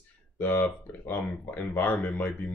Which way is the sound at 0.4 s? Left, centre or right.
Left.